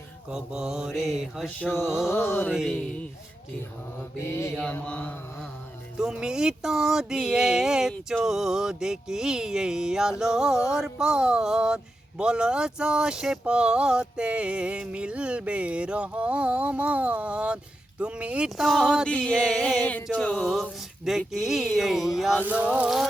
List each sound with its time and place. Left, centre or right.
0.3 s speech: centre
2.0 s mantra: left
2.5 s speech: centre
2.7 s a sound: centre
4.2 s mantra: left
4.7 s mantra: left
6.0 s speech: centre
18.5 s speech: centre
19.0 s a sound: centre
19.8 s mantra: centre
20.1 s a sound: centre
20.5 s speech: centre
22.4 s a sound: centre